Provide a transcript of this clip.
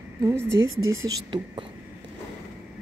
Ну, здесь 10 штук.